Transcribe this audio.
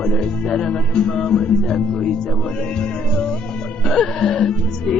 사랑하는 마음을 자꾸 잊어버렸어요. 주여.